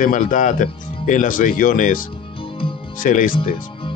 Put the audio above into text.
De maldad en las regiones celestes.